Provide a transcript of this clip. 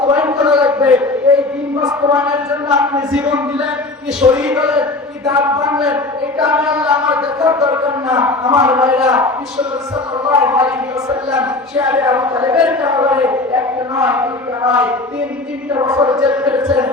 বাস্তবায়ন করা লাগবে। এই দিন বাস্তবায়নের জন্য আপনি জীবন দিলেন কি শহীদ হলেন কি দাঁত ভাঙলেন, এটা আমি আল্লাহ আমার দেখার দরকার না। আমার ভাইরা, বিশ্বনবী সাল্লাল্লাহু আলাইহি ওয়াসাল্লাম শিআবে আবু তালেবের কারাগারে একটা নয়, দুইটা নয়, তিনটা বছর জেল খেটেছেন।